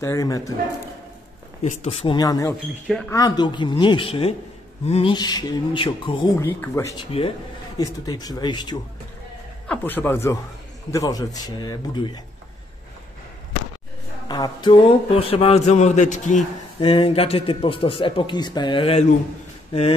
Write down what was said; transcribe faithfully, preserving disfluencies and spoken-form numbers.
Cztery metry. Jest to słomiany oczywiście, a drugi mniejszy, miś, misiokrólik właściwie, jest tutaj przy wejściu. A proszę bardzo, dworzec się buduje. A tu, proszę bardzo, mordeczki, gadżety prosto z epoki, z P R L u.